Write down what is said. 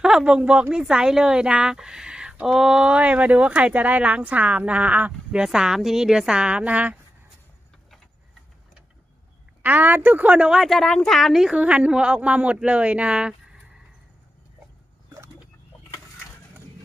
บ่งบอกนิสัยเลยนะ โอ้ยมาดูว่าใครจะได้ล้างชามนะคะเอาเหลือ3ทีนี้เหลือ3นะคะ ทุกคนบอกว่าจะล้างชามนี่คือหันหัวออกมาหมดเลยนะคะ